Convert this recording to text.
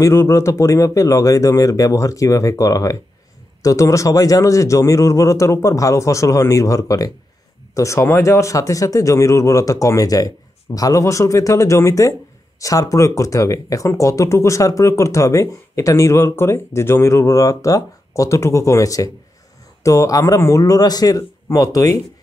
জমির উর্বরতা পরিমাপে লগারিদমের ব্যবহার কিভাবে করা হয়? তো তোমরা সবাই জানো যে জমির উর্বরতার উপর ভালো ফসল হওয়া নির্ভর করে। তো সময় যাওয়ার সাথে সাথে জমির উর্বরতা কমে যায়। ভালো ফসল পেতে হলে জমিতে সার প্রয়োগ করতে হবে। এখন কতটুকু সার প্রয়োগ করতে হবে এটা নির্ভর করে যে জমির উর্বরতা কতটুকু কমেছে। তো আমরা মূল্যহ্রাসের মতোই।